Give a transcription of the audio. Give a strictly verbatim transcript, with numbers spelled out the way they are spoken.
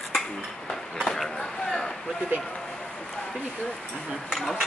What do you think? Pretty good. Mm-hmm.